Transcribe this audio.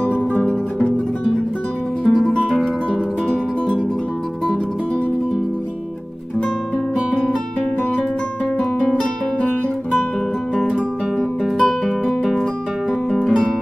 (no speech)